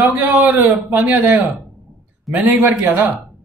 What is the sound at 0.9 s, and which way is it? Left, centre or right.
Speech, right.